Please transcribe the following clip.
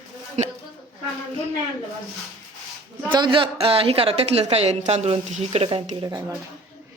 सामान दोन नाही आणलं बाजू. जाऊ दे, हे करा त्यातलं काय आहे, तांदूळ आणि ते इकडं काय तिकडं काय मला.